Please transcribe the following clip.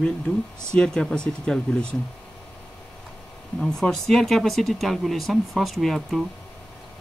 We'll do shear capacity calculation. Now for shear capacity calculation, first we have to